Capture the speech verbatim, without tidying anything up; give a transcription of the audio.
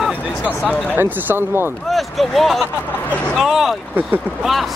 It's got sand in it. Enter Sandman. Oh, it's got water. Oh,